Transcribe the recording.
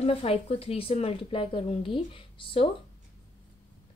मैं 5 को 3 से मल्टीप्लाई करूँगी, सो।